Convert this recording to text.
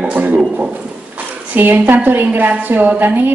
Con il gruppo. Sì, io intanto ringrazio Danilo.